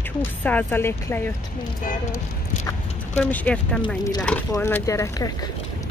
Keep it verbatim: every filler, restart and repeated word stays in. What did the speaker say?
húsz százalék lejött mindenről. Akkor nem is értem, mennyi lett volna, gyerekek.